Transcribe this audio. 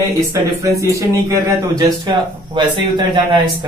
इसका डिफ्रेंसिएशन नहीं कर रहे हैं तो जस्ट का वैसे ही उतर जाना है इसका।